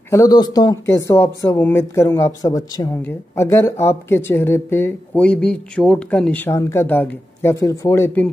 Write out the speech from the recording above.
Hello दोस्तों, कैसे हो आप सब। उम्मीद करूंगा आप सब अच्छे होंगे। अगर आपके चेहरे पे कोई भी चोट का निशान का दाग है या फिर फोड़े।